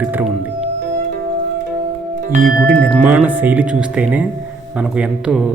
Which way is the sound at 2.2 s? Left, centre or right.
Right.